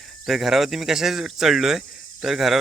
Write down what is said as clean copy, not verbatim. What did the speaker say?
तर घरावरती मी कशा चढलो आहे, तर घरावर.